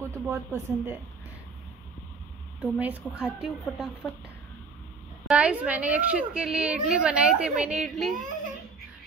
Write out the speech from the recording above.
को तो बहुत पसंद है, तो मैं इसको खाती हूँ फटाफट। गाइस मैंने यक्षित के लिए इडली बनाई थी, मिनी इडली।